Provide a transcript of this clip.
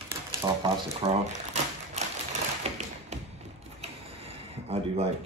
Soft plastic craw. I do like